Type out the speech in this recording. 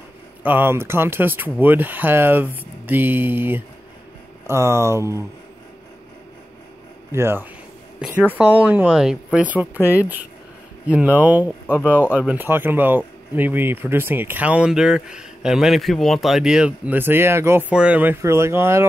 The contest would have the, yeah. If you're following my Facebook page, you know about, I've been talking about maybe producing a calendar, and many people want the idea, and they say, yeah, go for it, and many people are like, oh, I